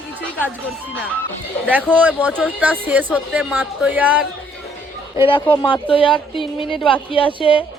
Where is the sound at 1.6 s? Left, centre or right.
Centre.